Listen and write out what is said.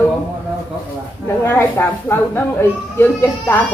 ហ្នឹងហើយ តាមផ្លូវហ្នឹងអីយើងចេះតាម។